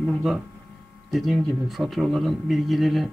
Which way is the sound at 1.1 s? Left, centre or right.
Centre.